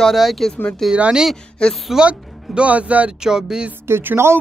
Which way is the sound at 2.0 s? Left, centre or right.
Right.